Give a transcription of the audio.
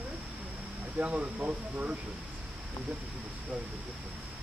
I downloaded both versions. It was interesting to study the difference.